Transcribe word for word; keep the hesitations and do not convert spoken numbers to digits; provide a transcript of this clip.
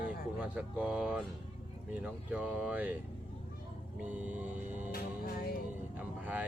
คุณวัสกร มีน้องจอย มี อัมภัย